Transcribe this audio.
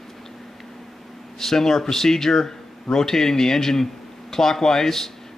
Similar procedure, rotating the engine clockwise.